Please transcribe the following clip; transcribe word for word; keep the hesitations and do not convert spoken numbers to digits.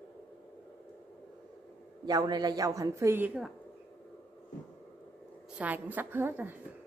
Dầu này là dầu hành phi các bạn. Xài cũng sắp hết rồi.